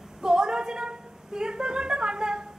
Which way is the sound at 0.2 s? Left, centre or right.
Right.